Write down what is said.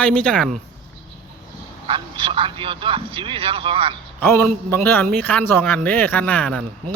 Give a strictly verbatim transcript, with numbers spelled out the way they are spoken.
มีจักอัน อันอันเดียวตัวชีวิตทั้งสองอัน เอามันบางเทื่อมันมีคานสองอันเด้คานหน้านั่นมัน